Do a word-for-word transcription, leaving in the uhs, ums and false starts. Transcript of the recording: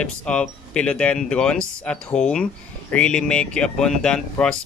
Types of philodendrons at home really make you abundant, prosperous.